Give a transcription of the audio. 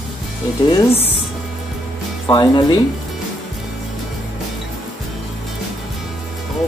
It is finally.